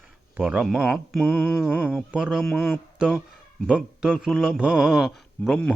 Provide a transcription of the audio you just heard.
పరమాత్మా పరమాప్త భక్త సులభ బ్రహ్మ.